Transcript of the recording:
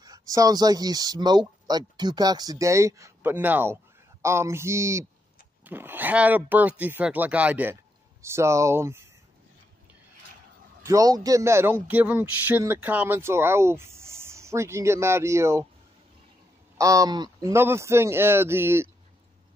Sounds like he smoked like 2 packs a day, but no. He had a birth defect like I did. So don't get mad. Don't give him shit in the comments or I will freaking get mad at you. Another thing, the